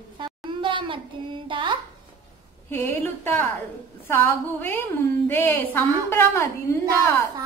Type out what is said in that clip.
ಸಂಭ್ರಮದಿಂದ ಹೇಳುತ್ತಾ ಸಾಗುವೆ ಮುಂದೆ. ಸಂಭ್ರಮದಿಂದ.